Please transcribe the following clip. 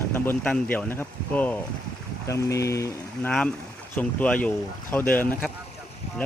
ตำบลตันเดี่ยวนะครับ ก็ ยังมีน้ำทรงตัวอยู่เท่าเดิมนะครับ